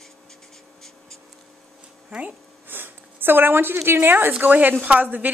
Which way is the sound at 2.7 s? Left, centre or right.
Right.